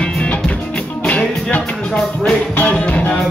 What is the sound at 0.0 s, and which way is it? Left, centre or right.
Music, left.